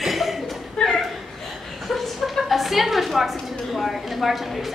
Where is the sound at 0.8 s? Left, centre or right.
Left.